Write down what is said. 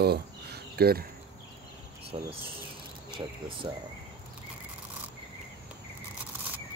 Good. So let's check this out.